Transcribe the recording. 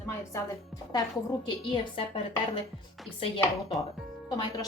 Немає, взяли терку в руки і все перетерли, і все є готове. Хто має трошки